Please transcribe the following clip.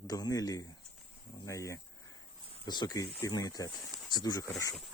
До гнилі у неї високий імунітет. Це дуже хорошо.